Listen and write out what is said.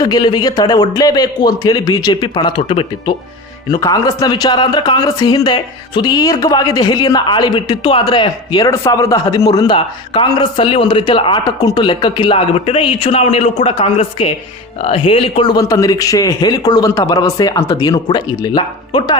ಗೆಲುವಿಗೆ ತಡೆ ಒಡ್ಲೇಬೇಕು ಅಂತ ಹೇಳಿ ಬಿಜೆಪಿ ಪಣ ತೊಟ್ಟು ಬಿಟ್ಟಿತ್ತು. ಇನ್ನು ಕಾಂಗ್ರೆಸ್ನ ವಿಚಾರ ಅಂದ್ರೆ, ಕಾಂಗ್ರೆಸ್ ಹಿಂದೆ ಸುದೀರ್ಘವಾಗಿ ದೆಹಲಿಯನ್ನು ಆಳಿಬಿಟ್ಟಿತ್ತು. ಆದರೆ 2013ರಿಂದ ಕಾಂಗ್ರೆಸ್ ಅಲ್ಲಿ ಒಂದು ರೀತಿಯಲ್ಲಿ ಆಟಕ್ಕುಂಟು ಲೆಕ್ಕಕ್ಕಿಲ್ಲ ಆಗಿಬಿಟ್ಟಿದೆ. ಈ ಚುನಾವಣೆಯಲ್ಲೂ ಕೂಡ ಕಾಂಗ್ರೆಸ್ಗೆ ಹೇಳಿಕೊಳ್ಳುವಂಥ ನಿರೀಕ್ಷೆ, ಹೇಳಿಕೊಳ್ಳುವಂಥ ಭರವಸೆ ಅಂಥದ್ದೇನು ಕೂಡ ಇರಲಿಲ್ಲ. ಒಟ್ಟಾರೆ.